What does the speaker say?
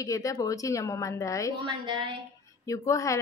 記得保持有冇問題？冇問題。如果係。